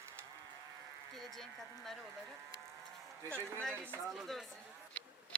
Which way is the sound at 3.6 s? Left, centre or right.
Centre.